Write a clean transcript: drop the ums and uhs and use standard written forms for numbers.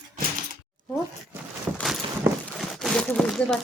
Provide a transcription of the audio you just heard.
ও দেখে বুঝতে পারছি।